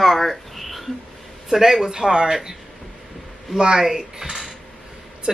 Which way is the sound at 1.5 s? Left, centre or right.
Centre.